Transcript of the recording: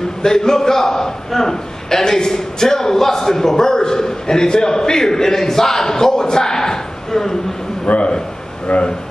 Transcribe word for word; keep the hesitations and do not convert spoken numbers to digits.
They look up and they tell lust and perversion, and they tell fear and anxiety, go attack. Right, right.